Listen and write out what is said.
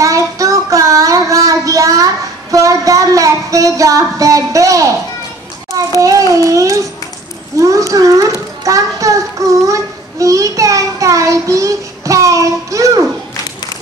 Like to call Ghazia for the message of the day. The day is you should come to school neat and tidy. Thank you.